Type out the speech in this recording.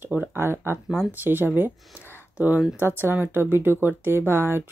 ওর 8 month সেই হিসাবে। তো চাচ্ছিলাম একটা ভিডিও করতে বা।